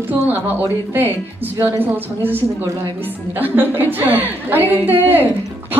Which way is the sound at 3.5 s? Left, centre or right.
Right.